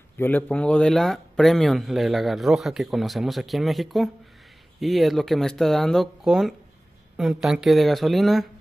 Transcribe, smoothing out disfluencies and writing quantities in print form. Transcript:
Yo le pongo de la Premium, la de la roja que conocemos aquí en México. Y es lo que me está dando con un tanque de gasolina.